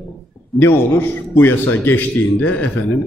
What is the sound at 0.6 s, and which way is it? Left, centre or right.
A man's voice, left.